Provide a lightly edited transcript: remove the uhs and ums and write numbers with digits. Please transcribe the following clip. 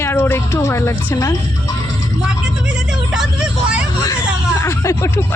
আর ওর একটু ভয় লাগছে না। মাকে তুমি যদি উঠাও, তুমি ভয়ে পড়ে যাবা। একটু।